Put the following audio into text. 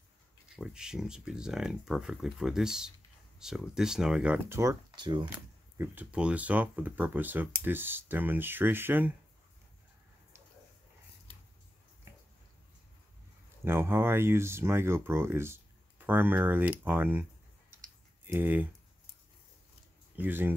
which seems to be designed perfectly for this. So with this now I got torque to be able to pull this off for the purpose of this demonstration. Now how I use my GoPro is primarily on a using